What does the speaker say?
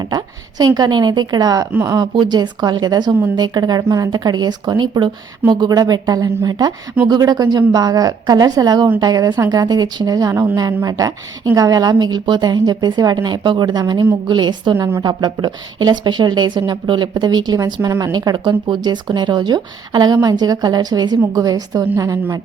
So ఇంకా నేనైతే ఇక్కడ పూజ చేసుకోవాలి కదా, సో ముందే ఇక్కడ గడపనంతా కడిగేసుకొని ఇప్పుడు ముగ్గు కూడా పెట్టాలన్నమాట. ముగ్గు కూడా కొంచెం బాగా కలర్స్ ఎలాగో ఉంటాయి కదా, సంక్రాంతికి తెచ్చినవి చాలా ఉన్నాయన్నమాట. ఇంకా అవి ఎలా మిగిలిపోతాయని చెప్పేసి వాటిని అయిపోకూడదామని ముగ్గులు వేస్తున్నాను అనమాట. అప్పుడప్పుడు ఇలా స్పెషల్ డేస్ ఉన్నప్పుడు, లేకపోతే వీక్లీ వన్స్ మనం అన్నీ కడుక్కొని పూజ చేసుకునే రోజు అలాగా మంచిగా కలర్స్ వేసి ముగ్గు వేస్తూ ఉన్నాను అనమాట.